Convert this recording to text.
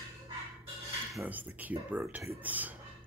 as the cube rotates.